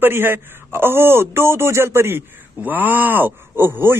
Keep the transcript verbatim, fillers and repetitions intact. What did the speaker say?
परी है। ओहो, दो दो जलपरी, वाह, ओहो।